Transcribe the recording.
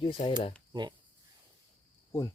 อยู่ไสล่ะ เนี่ย พุ่น